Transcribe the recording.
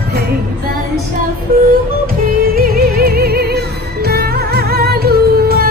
陪伴小浮萍，那路。